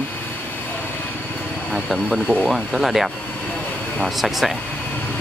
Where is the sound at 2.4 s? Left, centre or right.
Centre.